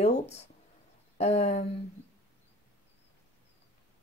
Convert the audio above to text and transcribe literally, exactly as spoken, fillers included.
Beeld. Um,